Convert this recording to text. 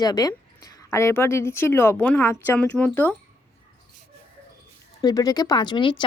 যাবে। আর এরপর দিয়ে দিচ্ছি লবণ হাফ চামচ মতো। এরপর এটাকে 5 মিনিট।